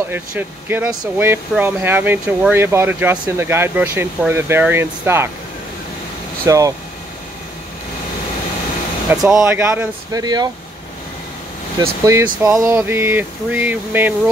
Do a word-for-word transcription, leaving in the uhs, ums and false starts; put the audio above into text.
It should get us away from having to worry about adjusting the guide bushing for the Variant stock. So that's all I got in this video. Just please follow the three main rules.